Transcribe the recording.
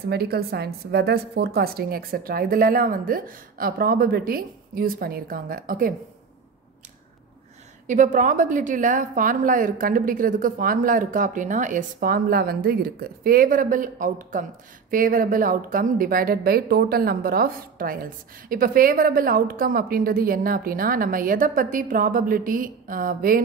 Medical science, weather forecasting etcetera, இதிலெல்லாம் வந்து probability use பண்ணியிருக்காங்க. ஓகே, இப்போ ப்ராபபிலிட்டியில் ஃபார்முலா கண்டுபிடிக்கிறதுக்கு ஃபார்முலா இருக்கா அப்படின்னா எஸ், ஃபார்முலா வந்து இருக்குது. Favourable outcome divided by total number of trials. இப்போ ஃபேவரபிள் அவுட்கம் அப்படின்றது என்ன அப்படின்னா, நம்ம எதை பற்றி ப்ராபபிலிட்டி வேணும்.